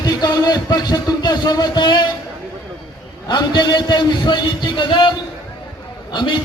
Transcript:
काँग्रेस पक्ष तुमच्या सोबत आहे. आमचे नेते विश्वजितजी कदम, आम्ही.